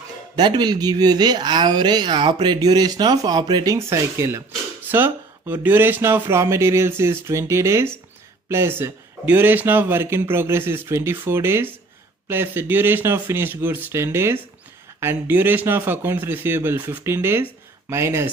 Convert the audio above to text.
That will give you the average duration of operating cycle. So duration of raw materials is 20 days plus duration of work in progress is 24 days plus duration of finished goods 10 days and duration of accounts receivable 15 days minus.